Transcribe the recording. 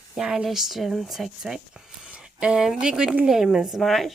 Yerleştirelim tek tek. Bir goodie'lerimiz var.